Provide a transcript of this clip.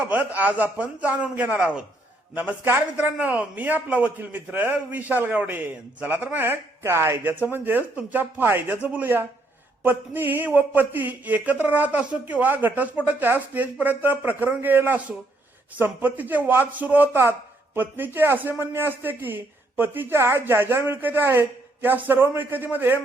बाबत आज आपण जाणून घेणार आहोत. नमस्कार मित्रांनो, मी आपला वकील मित्र विशाल गावडे. चला तर मग कायद्याचं म्हणजेच तुमच्या फायद्याचं बोलूया. पत्नी व पती एकत्र राहत असो किंवा घटस्फोटाच्या स्टेजपर्यंत प्रकरण गेलेलं असो, संपत्तीचे वाद सुरू होतात. पत्नीचे असे म्हणणे असते की पतीच्या ज्या ज्या मिळकती आहेत त्या सर्व मिळकतीमध्ये.